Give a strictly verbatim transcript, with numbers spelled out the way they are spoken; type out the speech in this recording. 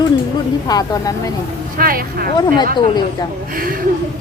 รุ่นรุ่นที่ผ่าตอนนั้นไหมเนี่ย ใช่ค่ะ โอ้ทำไมโตเร็วจัง